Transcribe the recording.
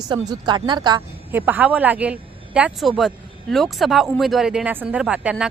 समजूत काढणार का हे पाहावं लागेल. त्याचसोबत लोकसभा उमेदवारी देण्यासंदर्भात त्यांना.